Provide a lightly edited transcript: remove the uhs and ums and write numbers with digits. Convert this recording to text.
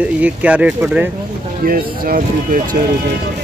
ये क्या रेट पड़ रहे हैं? ये 7 रुपये, 6 रुपये।